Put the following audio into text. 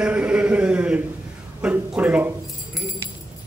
はい、これが。